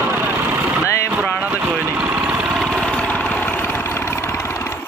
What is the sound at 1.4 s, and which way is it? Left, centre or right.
Speech, right.